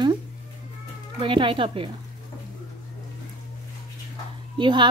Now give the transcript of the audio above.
Bring it right up here. You have